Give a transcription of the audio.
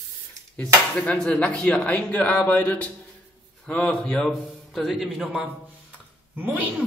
Jetzt ist der ganze Lack hier eingearbeitet. Ach ja, da seht ihr mich nochmal. Moin!